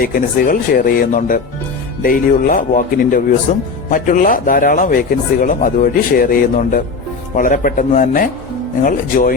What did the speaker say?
വേക്കൻസികൾ ഷെയർ ചെയ്യുന്നുണ്ട്. ഡെയിലിയുള്ള വാക്കിൻ ഇന്റർവ്യൂസും മറ്റുള്ള ധാരാളം വേക്കൻസികളും അതുവഴി ഷെയർ ചെയ്യുന്നുണ്ട്. വളരെ പെട്ടെന്ന് തന്നെ നിങ്ങൾ ജോയിൻ.